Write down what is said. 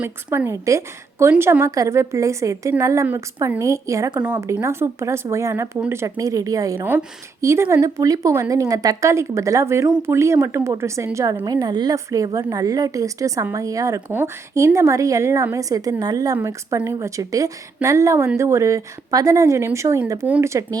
Mix பண்ணிவிட்டு கொஞ்சமாக கருவேப்பிலை சேர்த்து நல்லா மிக்ஸ் பண்ணி இறக்கணும் அப்படின்னா சூப்பராக சுவையான பூண்டு சட்னி ரெடி ஆயிரும். இது வந்து புளிப்பு வந்து நீங்கள் தக்காளிக்கு பதிலாக வெறும் புளியை மட்டும் போட்டு செஞ்சாலுமே நல்ல ஃப்ளேவர், நல்ல டேஸ்ட்டு செம்மையாக இருக்கும். இந்த மாதிரி எல்லாமே சேர்த்து நல்லா மிக்ஸ் பண்ணி வச்சுட்டு நல்லா வந்து ஒரு 15 நிமிஷம் இந்த பூண்டு சட்னி.